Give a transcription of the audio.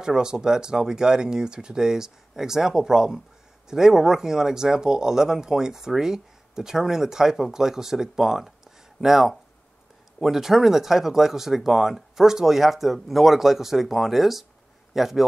Russell Betts, and I'll be guiding you through today's example problem. Today we're working on example 11.3, determining the type of glycosidic bond. Now, when determining the type of glycosidic bond, first of all, you have to know what a glycosidic bond is. You have to be